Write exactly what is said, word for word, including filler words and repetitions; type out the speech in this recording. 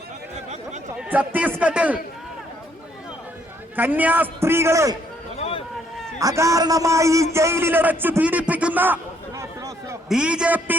ഛത്തീസ്ഗഡിൽ കന്യാസ്ത്രീകളെ അകാരണമായി ജയിലിലടച്ച് പീഡിപ്പിക്കുന്ന B J P.